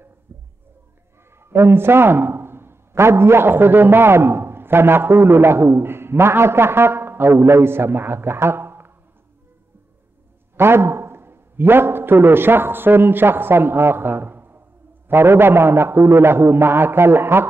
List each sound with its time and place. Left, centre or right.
0.3 s a sound: right
1.4 s a man's voice: right
10.5 s a man's voice: right